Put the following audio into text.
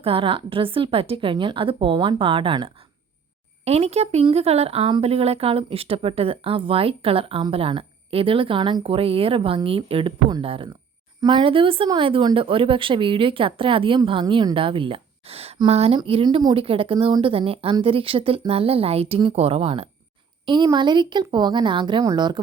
കറ ഡ്രസ്സിൽ പറ്റിക്കഴിഞ്ഞാൽ അത് പോവാൻ പാടാണ്. എനിക്ക് ആ പിങ്ക് കളർ ആമ്പലുകളെക്കാളും ഇഷ്ടപ്പെട്ടത് ആ വൈറ്റ് കളർ ആമ്പലാണ്. എതള് കാണാൻ കുറേയേറെ ഭംഗിയും എടുപ്പും ഉണ്ടായിരുന്നു. മഴ ദിവസമായതുകൊണ്ട് ഒരുപക്ഷെ വീഡിയോയ്ക്ക് അത്രയധികം ഭംഗിയുണ്ടാവില്ല. മാനം ഇരുണ്ടു മൂടി കിടക്കുന്നതുകൊണ്ട് തന്നെ അന്തരീക്ഷത്തിൽ നല്ല ലൈറ്റിംഗ് കുറവാണ്. ഇനി മലരിക്കൽ പോകാൻ ആഗ്രഹമുള്ളവർക്ക്.